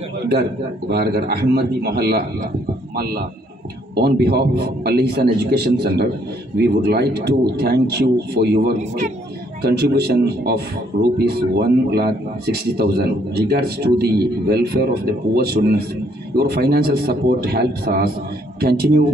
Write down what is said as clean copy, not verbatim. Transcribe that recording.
Ghar, Bargar Ahmadi Mohalla, Malla. On behalf of Al-Ihsan Education Center, we would like to thank you for your contribution of rupees 1,60,000 regards to the welfare of the poor students. Your financial support helps us continue.